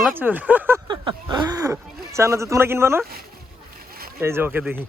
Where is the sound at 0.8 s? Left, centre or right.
Centre.